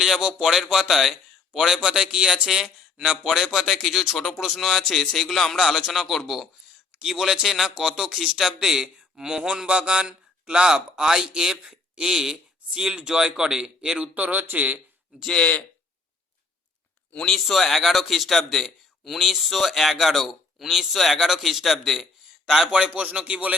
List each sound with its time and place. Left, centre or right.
0.0 s a man's voice: centre
3.2 s a man's voice: centre
7.0 s a man's voice: centre
9.6 s a man's voice: right
14.0 s music: right
17.2 s speech: centre
17.4 s a man's voice: centre
22.7 s speech: right
23.0 s music: right